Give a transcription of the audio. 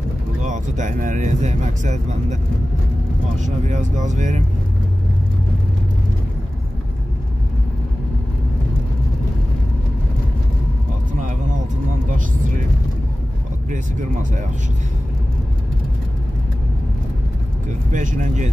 Burada atı dəymələyəcək məqsəd, mən də maşına biraz qaz verim. Atın ayağının altından daş sıçrayıb, at presi qırmasa yaxşıdır. 45 ilə gedir.